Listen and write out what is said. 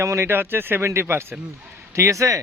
যেমন এটা হচ্ছে 70%, ঠিক আছে?